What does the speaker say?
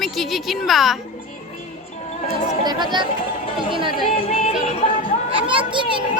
তুমি কি কি কিনবা? দেখা যাক কি কিনা যায়। আমিও কি কিনবো?